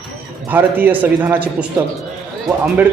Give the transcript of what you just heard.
भारतीय संविधानाचे पुस्तक व आंबेडकर.